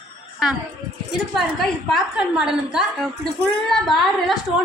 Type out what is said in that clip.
இது பாருங்கக்கா, இது பாப்கார்ன் மாடலுங்கக்கா. இது ஃபுல்லாக பார்டர் எல்லாம் ஸ்டோன்.